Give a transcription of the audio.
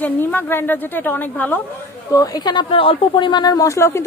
যে নিমা গ্রাইন্ডার যেটা, এটা অনেক ভালো। তো এখানে আপনার অল্প পরিমাণের মশলাও কিন্তু।